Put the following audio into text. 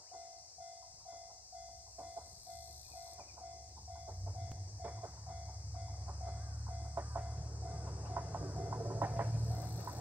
(no speech)